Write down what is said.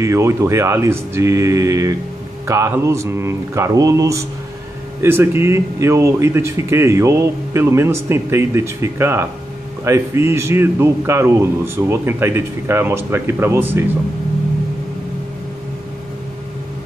8 reais de Carlos Carolus. Esse aqui eu identifiquei, ou pelo menos tentei identificar, a efígie do Carolus. Eu vou tentar identificar e mostrar aqui para vocês, ó.